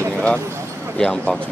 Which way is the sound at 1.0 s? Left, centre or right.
Centre.